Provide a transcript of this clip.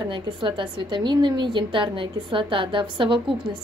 Кислота с витаминами, янтарная кислота, да, в совокупности.